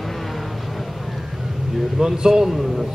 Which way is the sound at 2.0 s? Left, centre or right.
Centre.